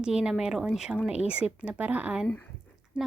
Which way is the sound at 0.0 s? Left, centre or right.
Centre.